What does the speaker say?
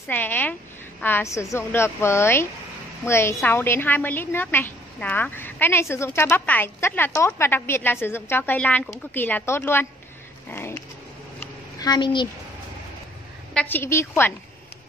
Sẽ sử dụng được với 16 đến 20 lít nước này. Đó, cái này sử dụng cho bắp cải rất là tốt và đặc biệt là sử dụng cho cây lan cũng cực kỳ là tốt luôn. Đấy. 20.000. Đặc trị vi khuẩn.